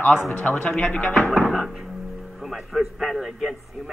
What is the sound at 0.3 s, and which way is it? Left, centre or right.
Speech, left.